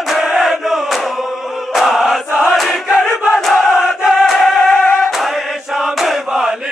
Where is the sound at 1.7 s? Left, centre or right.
Centre.